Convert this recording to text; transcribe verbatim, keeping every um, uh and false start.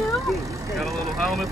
Got a little helmet.